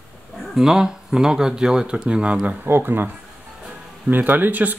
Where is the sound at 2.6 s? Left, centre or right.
Right.